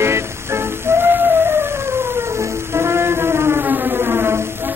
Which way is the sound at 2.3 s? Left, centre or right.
Right.